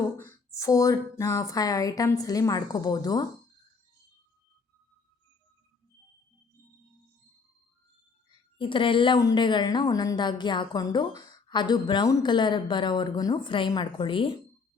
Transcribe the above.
4-5 ಐಟಮ್ಸಲ್ಲಿ ಮಾಡ್ಕೋಬೋದು. ಈ ಥರ ಎಲ್ಲ ಉಂಡೆಗಳನ್ನ ಒಂದೊಂದಾಗಿ ಹಾಕ್ಕೊಂಡು ಅದು ಬ್ರೌನ್ ಕಲರ್ ಬರೋವರೆಗೂ ಫ್ರೈ ಮಾಡ್ಕೊಳ್ಳಿ.